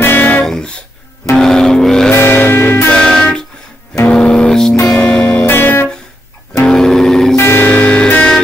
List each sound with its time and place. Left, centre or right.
0.0 s music: left
0.5 s music: centre
2.1 s music: left
2.9 s music: centre
5.5 s music: left
6.6 s music: centre
7.3 s music: left
7.6 s music: left